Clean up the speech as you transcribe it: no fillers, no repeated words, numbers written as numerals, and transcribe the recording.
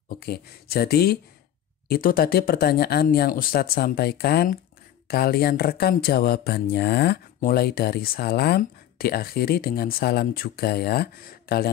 Oke, jadi itu tadi pertanyaan yang Ustadz sampaikan. Kalian rekam jawabannya mulai dari salam, diakhiri dengan salam juga ya. Kalian.